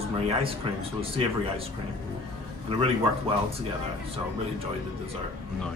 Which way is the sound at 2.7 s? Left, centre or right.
Centre.